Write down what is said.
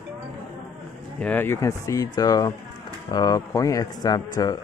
Yeah, you can see the coin accept.